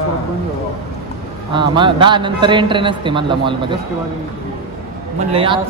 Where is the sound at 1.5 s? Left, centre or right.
Centre.